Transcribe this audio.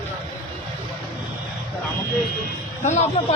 তাহলে আপনার।